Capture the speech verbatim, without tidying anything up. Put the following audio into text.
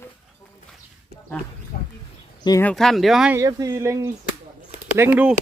อ่ะ นี่ครับท่านเดี๋ยวให้ FC เล็ง เล็งดู